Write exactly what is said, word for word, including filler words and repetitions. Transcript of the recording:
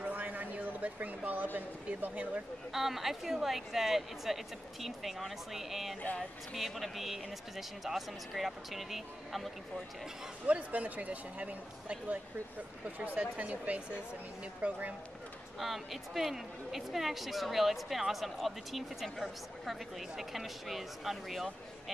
Relying on you a little bit to bring the ball up and be the ball handler. Um, I feel like that it's a, it's a team thing, honestly, and uh, to be able to be in this position is awesome. It's a great opportunity. I'm looking forward to it. What has been the transition, having, like, like Coach Roos said, ten new faces, I mean, new program? Um, it's been it's been actually surreal. It's been awesome. All, the team fits in per- perfectly. The chemistry is unreal.